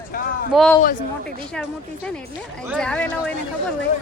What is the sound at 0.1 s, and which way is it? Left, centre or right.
Speech, left.